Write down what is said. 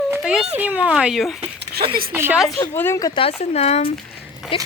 Та я знімаю. Що ти знімаєш? Зараз ми будемо кататися на. Як